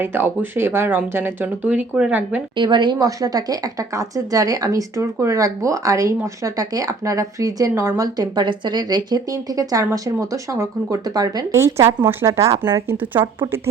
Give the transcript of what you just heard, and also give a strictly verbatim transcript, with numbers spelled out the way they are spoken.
বাড়িতে অবশ্যই এবার রমজানের জন্য তৈরি করে রাখবেন। এবার এই মশলাটাকে একটা কাচের জারে আমি স্টোর করে রাখবো। আর এই মশলাটাকে আপনারা ফ্রিজের নর্মাল টেম্পারেচারে রেখে তিন থেকে চার মাসের মতো সংরক্ষণ করতে পারবেন। এই চাট মশলাটা আপনারা কিন্তু চটপটি।